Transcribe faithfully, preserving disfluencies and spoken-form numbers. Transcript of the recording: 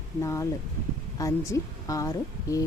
நாலு, அஞ்சு, ஆறு, ஏழு.